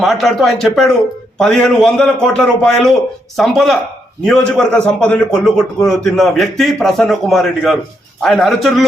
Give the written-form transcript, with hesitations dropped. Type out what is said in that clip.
మాట్లాడుతూ ఆయన చెప్పాడు, 1500 కోట్ల రూపాయలు సంపద, నియోజకవర్గ సంపదని కొల్లు కొట్టుకు తిన్న వ్యక్తి ప్రసన్న కుమార్ రెడ్డి గారు. ఆయన అనుచరులు.